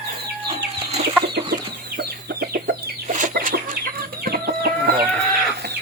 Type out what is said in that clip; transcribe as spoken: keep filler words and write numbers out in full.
Ang.